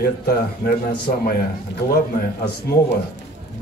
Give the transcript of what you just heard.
Это, наверное, самая главная основа.